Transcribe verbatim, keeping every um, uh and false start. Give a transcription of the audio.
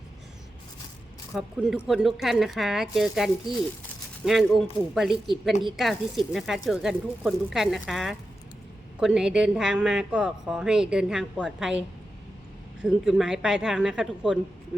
ขอบคุณทุกคนทุกท่านนะคะ เจอกันที่ งานองค์ปู่ปาริจิตวันที่เก้าที่สิบนะคะ เจอกันทุกคนทุกท่านนะคะ คนไหนเดินทางมาก็ขอให้เดินทางปลอดภัย ถึงจุดหมายปลายทางนะคะ ทุกคน